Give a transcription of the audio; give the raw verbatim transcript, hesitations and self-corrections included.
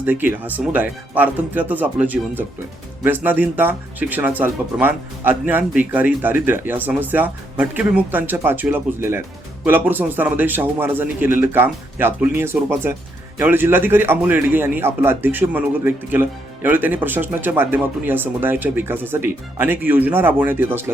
देखील हा समुदाय पारतंत्र्यातच आपलं जीवन जगतोय. व्यसनाधीनता, शिक्षणाचं अल्प प्रमाण, अज्ञान, बेकारी, दारिद्र्य या समस्या भटके विमुक्तांच्या पाचवीला पुजलेल्या आहेत. कोल्हापूर संस्थानामध्ये शाहू महाराजांनी केलेलं काम हे अतुलनीय स्वरूपाचं आहे. यावेळी जिल्हाधिकारी अमोल येडगे यांनी आपलं अध्यक्षीय मनोगत व्यक्त केलं. यावेळी त्यांनी प्रशासनाच्या माध्यमातून या समुदायाच्या विकासासाठी अनेक योजना राबवण्यात येत असल्याचं.